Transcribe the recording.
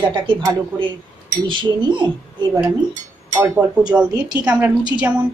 ময়দাটাকে ভালো করে মিশিয়ে নিয়ে এবার আমি অল্প অল্প জল দিয়ে ঠিক আমরা লুচি যেমন।